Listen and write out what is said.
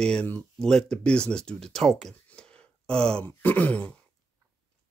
Then let the business do the talking.